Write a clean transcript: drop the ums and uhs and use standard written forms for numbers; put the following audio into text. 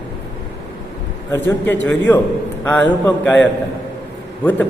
અર્જુન કે જોઈ લ્યો આ અનુપમ કાયરતા. ભૂત.